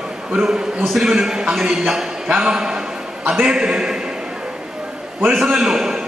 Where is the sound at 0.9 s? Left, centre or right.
Centre.